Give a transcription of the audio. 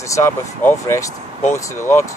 The Sabbath of rest, holy to the Lord.